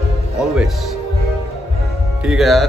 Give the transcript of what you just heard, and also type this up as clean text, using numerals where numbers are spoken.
Always. ठीक है यार।